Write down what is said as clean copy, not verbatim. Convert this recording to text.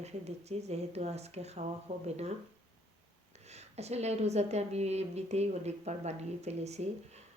রেখে দিচ্ছি, যেহেতু আজকে খাওয়া হবে না। আসলে রোজাতে আমি এমনিতেই অনেকবার বানিয়ে ফেলেছি।